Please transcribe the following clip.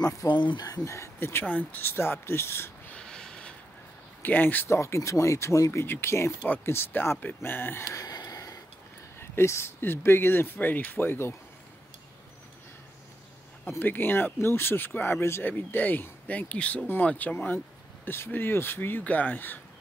My phone, and they're trying to stop this gang stalking 2020, but you can't fucking stop it, man. It's bigger than Freddy Fuego. I'm picking up new subscribers every day. Thank you so much. I want this video is for you guys.